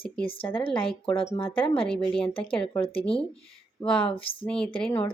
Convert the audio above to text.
Recipe ಇಷ್ಟ ಆದರೆ like ಕೊಡೋದು ಮಾತ್ರ ಮರಿಬೇಡಿ ಅಂತ ಕೇಳ್ಕೊಳ್ತೀನಿ. ವಾವ್ ಸ್ನೇಹಿತರೆ, ನೋಡಿ.